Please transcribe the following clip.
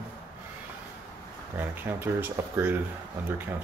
Granite counters, upgraded under counter.